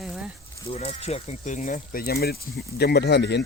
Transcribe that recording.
ดูนะเชือกตึงๆนะ แต่ยังไม่ทันได้เห็น